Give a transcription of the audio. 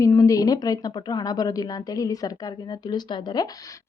ಇನ್ನು ಮುಂದೆ ಏನೇ ಪ್ರಯತ್ನ ಪಟ್ಟರು ಹಣ ಬರೋದಿಲ್ಲ ಅಂತೇಳಿ ಇಲ್ಲಿ ಸರ್ಕಾರದಿಂದ ತಿಳಿಸ್ತಾ ಇದ್ದಾರೆ.